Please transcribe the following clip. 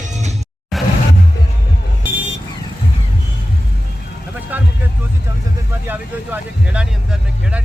નમસ્કાર, મુકેશ જોશી છવિ સંદેશમાંથી આવી ગયો છું આજે ખેડાની અંદર ને ખેડાની.